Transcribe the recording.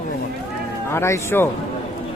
250।